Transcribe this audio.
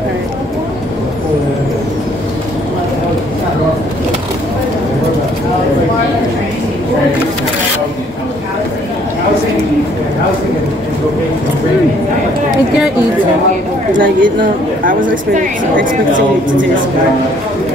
Alright. I can't eat. Like it no, I was expecting it to taste bad.